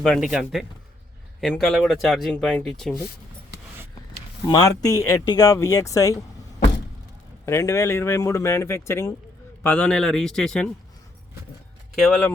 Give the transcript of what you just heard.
బండికి అంతే. వెనకాల కూడా ఛార్జింగ్ పాయింట్ ఇచ్చిండు. మారుతి ఎర్టిగా VXI, 2023 manufacturing, 10వ నెల రిజిస్ట్రేషన్, కేవలం.